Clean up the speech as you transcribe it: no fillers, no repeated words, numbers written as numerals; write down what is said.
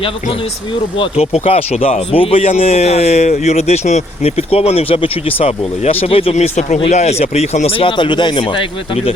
Я виконую свою роботу. То поки що, да. Був би я не юридично не підкований, вже би чудеса були. Я ще вийду в Які чудеса? місто прогуляюсь, Ну, які? я приїхав на свята, Ми на вулиці, людей нема. так, якби там Людей.